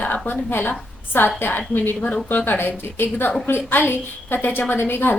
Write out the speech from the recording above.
आपण ह्याला 7 ते 8 मिनिटभर उकळ काढायची. एकदा उकळी आली का त्याच्यामध्ये मी घालून.